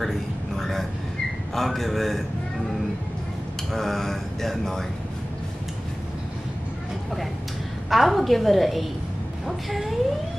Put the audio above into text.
Pretty and all that. I'll give it yeah, 9. Okay. I will give it an 8. Okay.